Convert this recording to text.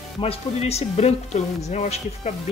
Mas poderia ser branco pelo menos, né? Eu acho que ia ficar bem